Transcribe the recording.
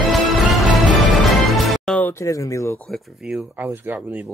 So today's gonna be a little quick review. I was got really bored.